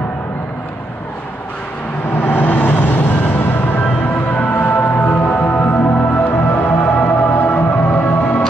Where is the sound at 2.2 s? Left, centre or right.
Left.